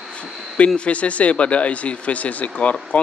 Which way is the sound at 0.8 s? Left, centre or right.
Left.